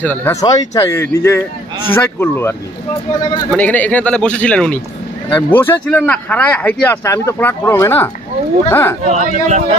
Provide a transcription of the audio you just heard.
হ্যাঁ, স্ব ইচ্ছায় নিজে সুসাইড করলো আর কি। মানে এখানে এখানে তাহলে বসেছিলেন উনি? হ্যাঁ, বসেছিলেন না, খাড়ায় হাইটে আসছে। আমি তো প্ল্যাটফর্মে না। হ্যাঁ।